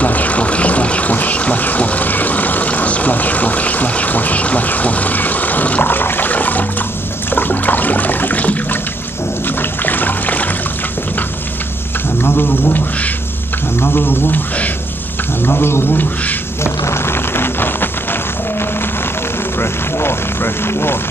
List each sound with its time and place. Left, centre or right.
0.0 s a sound: left
7.3 s toilet flush: left
9.6 s water: left
12.2 s speech: left
15.4 s speech: left
16.6 s a sound: left
19.6 s vehicle: left